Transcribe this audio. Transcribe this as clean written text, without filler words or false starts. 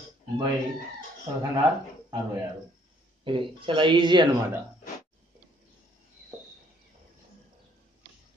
By 11 6 66. ఇది చాలా easy అన్నమాట.